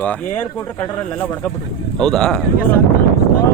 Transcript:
ಏನ್ ಕೊಟ್ರು ಕಂಟ್ರೋಲ್ ಎಲ್ಲ ಹೊಡ್ಕೊಬಿಟ್ರು. ಹೌದಾ?